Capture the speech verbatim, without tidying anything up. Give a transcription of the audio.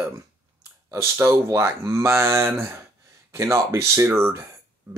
Um, a stove like mine cannot be considered.